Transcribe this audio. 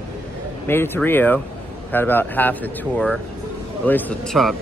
Made it to Rio. Had about half the tour, at least the top.